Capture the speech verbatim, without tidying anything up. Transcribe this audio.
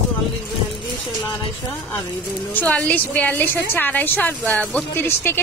চুয়াল্লিশ বিয়াল্লিশ হচ্ছে আড়াইশো, আর বত্রিশ থেকে।